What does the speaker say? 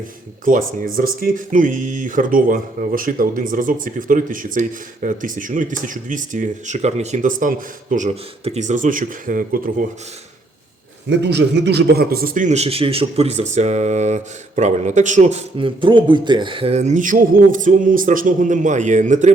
Класні зразки. Ну і хардова вашита, один зразок, ці 1500, цей 1000. Ну і 1200 шикарний Хіндостан, теж такий зразочок, котрого не дуже багато зустрінеш, ще й щоб порізався правильно. Так що пробуйте, нічого в цьому страшного немає. Не треба.